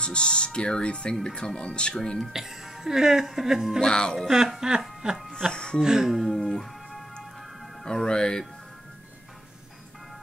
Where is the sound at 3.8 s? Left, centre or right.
Centre.